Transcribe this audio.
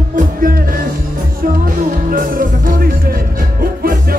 Mujeres son una rosa, como dice, un fuerte.